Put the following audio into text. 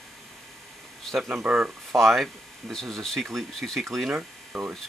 Step number 5, this is a CCleaner. So it's